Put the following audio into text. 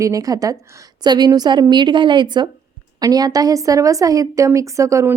खातात. चवीनुसार मीठ घालायचं आणि आता हे सर्व साहित्य मिक्स करून.